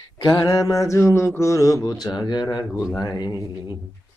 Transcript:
Karamazulu kurubu chagara gulai.